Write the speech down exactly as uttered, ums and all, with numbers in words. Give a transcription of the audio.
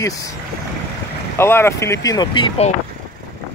A lot of Filipino people.